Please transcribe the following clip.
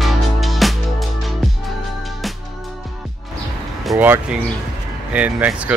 We're walking in Mexico